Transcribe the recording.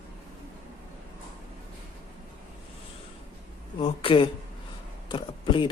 Oke, terapply.